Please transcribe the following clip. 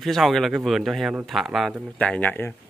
Phía sau kia là cái vườn cho heo nó thả ra cho nó chạy nhảy.